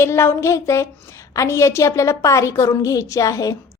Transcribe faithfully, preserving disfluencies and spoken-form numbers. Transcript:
तेल लावून घ्यायचं आहे आणि याची आपल्याला पारी करून घ्यायची आहे.